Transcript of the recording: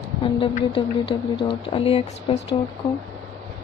and www.aliexpress.com.